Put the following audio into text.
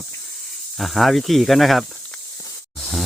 หาวิธีกันนะครับ